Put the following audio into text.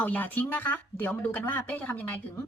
อย่าทิ้งนะคะ เดี๋ยวมาดูกันว่าเป้จะทำยังไงถึง